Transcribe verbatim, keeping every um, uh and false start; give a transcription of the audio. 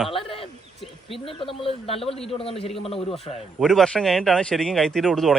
വളരെ ചെ- പിന്നെ ഇപ്പൊ നമ്മൾ നല്ലപോലെ തീറ്റ കൊടുക്കുന്നുണ്ട്. ശരിക്കും പറഞ്ഞാൽ ഒരു വർഷമായുള്ളൂ. ഒരു വർഷം കഴിഞ്ഞിട്ടാണ് ശരിക്കും കൈത്തീറ്റ കൊടുത്ത്.